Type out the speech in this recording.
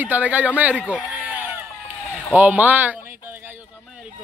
De Gallo Américo. Omar.